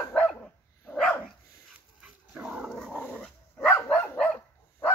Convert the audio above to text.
(no speech)